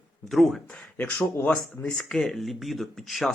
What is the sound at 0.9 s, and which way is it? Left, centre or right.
Speech, left.